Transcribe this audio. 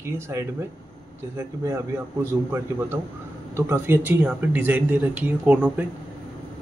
है साइड में, जैसा कि मैं अभी आपको जूम करके बताऊं तो काफ़ी अच्छी यहाँ पे डिज़ाइन दे रखी है कोनों पे।